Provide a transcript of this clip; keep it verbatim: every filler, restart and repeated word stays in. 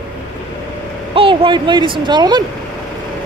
All right, ladies and gentlemen.